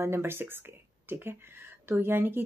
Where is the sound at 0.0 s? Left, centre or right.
Right.